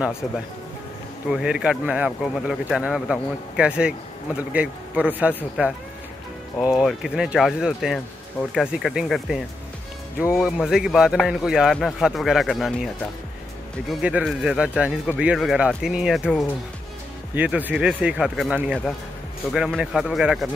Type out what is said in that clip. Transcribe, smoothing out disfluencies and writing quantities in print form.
मुनासिब है। तो हेयर कट मैं आपको मतलब कि चाइना में बताऊँगा कैसे मतलब कि एक प्रोसेस होता है और कितने चार्जेस होते हैं और कैसी कटिंग करते हैं। जो मज़े की बात है ना, इनको यार ना ख़त वगैरह करना नहीं आता, क्योंकि इधर ज़्यादा चाइनीज़ को बीएड वगैरह आती नहीं है, तो ये तो सिरे से ही ख़त करना नहीं आता। तो अगर हमने ख़त वगैरह करना।